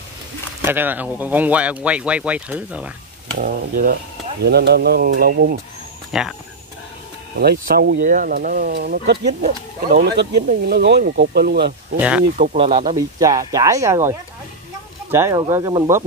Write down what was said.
Con quay thử coi bà. Vậy đó, vậy nó lâu bung. Dạ. Mình lấy sâu vậy á là nó kết dính đó. Cái độ nó kết dính nó gói một cục ra luôn rồi. Dạ. Như cục là nó bị chảy ra rồi. Chảy rồi cái mình bóp.